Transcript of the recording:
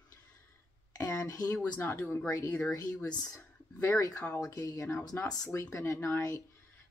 And he was not doing great either. He was very colicky, and I was not sleeping at night.